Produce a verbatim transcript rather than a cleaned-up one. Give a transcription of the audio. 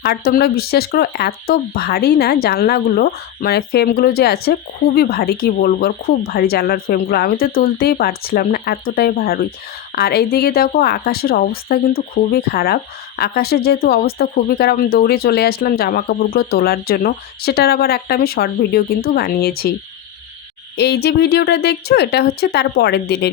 আর তোমরা বিশ্বাস করো, এত ভারী না জানলাগুলো, মানে ফ্রেমগুলো যে আছে খুবই ভারী, কি বলবো, আর খুব ভারী জানলার ফ্রেমগুলো, আমি তো তুলতেই পারছিলাম না, এতটাই ভারী। আর এইদিকে দেখো আকাশের অবস্থা কিন্তু খুবই খারাপ। আকাশের যেহেতু অবস্থা খুবই খারাপ, আমি দৌড়ে চলে আসলাম জামা কাপড়গুলো তোলার জন্য। সেটার আবার একটা আমি শর্ট ভিডিও কিন্তু বানিয়েছি। এই যে ভিডিওটা দেখছো, এটা হচ্ছে তার পরের দিনের।